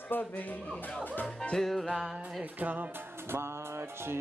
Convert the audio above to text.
But me till I come marching.